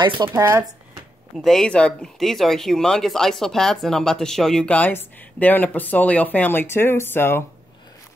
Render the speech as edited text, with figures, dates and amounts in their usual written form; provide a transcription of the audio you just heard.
Isopads. These are humongous isopads, and I'm about to show you guys. They're in the Prosolio family too, so.